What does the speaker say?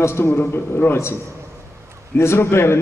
90-му році. Не зробили.